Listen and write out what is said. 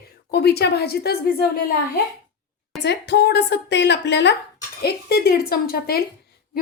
कोबीच्या भाजीतच भिजवलेलं आहे. थोडंसं तेल आपल्याला 1 ते 1.5 चमचा तेल.